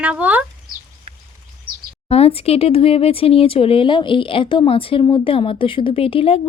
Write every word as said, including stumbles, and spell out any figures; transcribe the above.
বানাবো। মাছ কেটে ধুয়ে বেছে নিয়ে চলে এলাম। এই এত মাছের মধ্যে আমার তো শুধু পেটি লাগবে।